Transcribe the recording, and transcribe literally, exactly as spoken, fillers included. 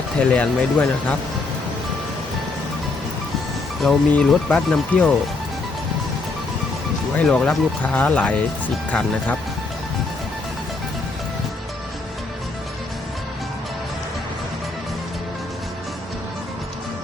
ไทยแลนด์ไว้ด้วยนะครับ เรามีรถบัสนำเที่ยว ไว้รองรับลูกค้าหลายสิบคันนะครับ